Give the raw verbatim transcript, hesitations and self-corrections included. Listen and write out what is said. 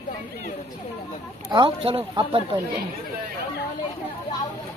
आओ चलो, half pant पहन के।